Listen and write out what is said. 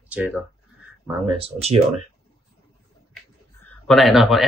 Chê rồi. Bán về 6 triệu này. Con này là con.